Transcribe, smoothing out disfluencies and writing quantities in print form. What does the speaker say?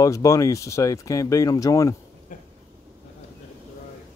Bugs Bunny used to say, if you can't beat them, join them.